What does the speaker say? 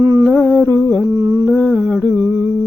ఉన్నారు అన్నాడు.